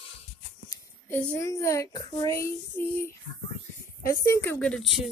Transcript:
Isn't that crazy? I think I'm gonna choose.